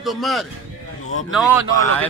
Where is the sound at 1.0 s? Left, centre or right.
Left.